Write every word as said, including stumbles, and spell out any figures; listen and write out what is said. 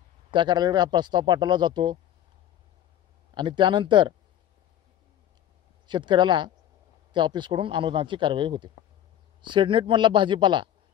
त्या कार्यालयाकडे हा प्रस्ताव पाठवला जातो आणि त्यानंतर शेतकऱ्याला त्या ऑफिसकडून अनुदानाची कारवाई होते. शेडनेटमधला भाजीपाला.